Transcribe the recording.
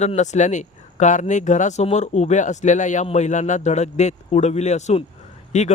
नसल्याने कारने घरासमोर उभ्या असलेल्या या महिलांना धडक देत उडविले असून ही.